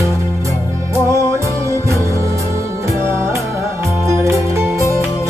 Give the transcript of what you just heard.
영원히 빛나리.